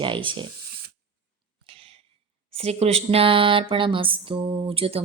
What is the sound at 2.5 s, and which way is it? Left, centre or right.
Speech, right.